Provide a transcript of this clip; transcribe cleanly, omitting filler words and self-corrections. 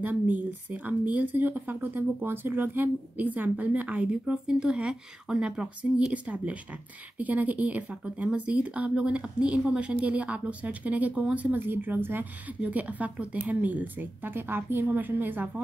The meal से। अब मील से जो इफेक्ट होते हैं वो कौन से ड्रग है, एग्जांपल में आइबुप्रोफेन तो है और नेप्रोक्सिन, ये इस्टेब्लिश्ड है, ठीक है ना, कि ये इफेक्ट होते हैं। मजीद आप लोगों ने अपनी इन्फॉर्मेशन के लिए आप लोग सर्च करें कि कौन से मजीद ड्रग्स हैं जो कि अफेक्ट होते हैं मील से, ताकि आपकी इन्फॉर्मेशन में इजाफा।